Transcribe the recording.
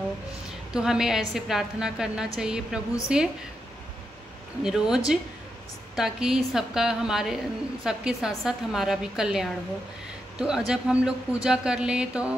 हो। तो हमें ऐसे प्रार्थना करना चाहिए प्रभु से रोज, ताकि सबका, हमारे सबके साथ साथ हमारा भी कल्याण हो। तो जब हम लोग पूजा कर लें तो।